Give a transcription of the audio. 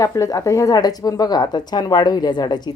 आपलं आता ह्या झाडाची पण बघा, आता छान वाढ होईल या झाडाची.